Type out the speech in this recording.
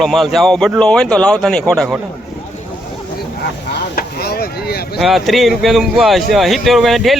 માલ છે. આવો બદલો હોય ને તો લાવતા નહીં ખોટા ખોટા. હા, 30 રૂપિયાનું, 70 રૂપિયાની ઠેલી.